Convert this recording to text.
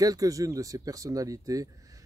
Quelques-unes de ces personnalités.